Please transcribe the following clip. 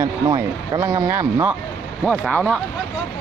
น้อยกำลังงามๆ เนาะ งัวสาวเนาะ